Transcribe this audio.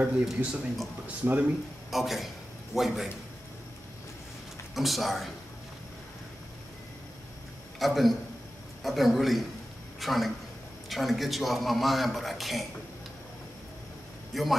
Verbally abusive and you smother me? Okay, wait, baby. I'm sorry. I've been really trying to get you off my mind, but I can't. You're my